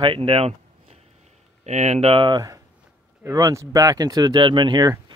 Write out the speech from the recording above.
Tighten down, and it runs back into the deadman here.